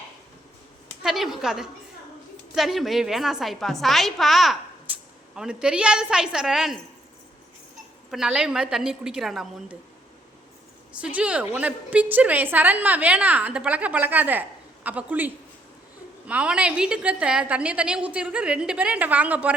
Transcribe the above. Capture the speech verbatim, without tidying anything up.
தண்ணியை முக்காத, தண்ணியை. ஏய் வேணாம் சாய்ப்பா, சாய்ப்பா, அவனுக்கு தெரியாது சாய் சரண். இப்போ நல்ல மாதிரி தண்ணி குடிக்கிறான்டா மோந்து. சுஜு, உன்னை பிச்சிருவேன். சரண்மா வேணாம், அந்த பழக்கம் பழக்காத. அப்போ குளி. மவனே, வீட்டுக்கு த தண்ணியை தண்ணியை ஊற்றிருக்கு. ரெண்டு பேரும் என்கிட்ட வாங்க போகிறேன்.